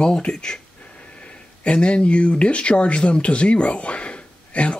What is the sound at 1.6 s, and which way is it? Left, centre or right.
Speech, left.